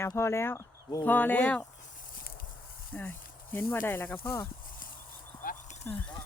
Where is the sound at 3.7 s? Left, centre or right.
Centre.